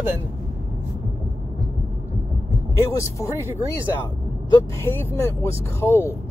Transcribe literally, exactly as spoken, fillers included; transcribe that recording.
It was forty degrees out. The pavement was cold.